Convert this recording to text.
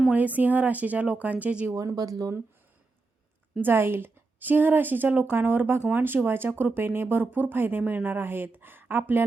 त्यामुळे सिंह राशीच्या लोकांचे जीवन बदलून जाईल. सिंह राशीच्या लोकांवर भगवान शिवाच्या कृपेने भरपूर फायदे मिळणार आहेत. आपल्याला.